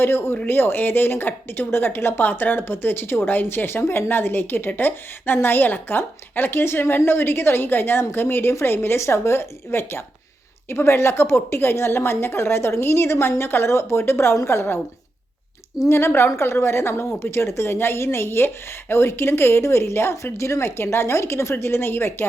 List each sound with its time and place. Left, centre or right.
0.0 s a woman's voice: left
15.8 s a woman's voice: left
21.6 s a woman's voice: left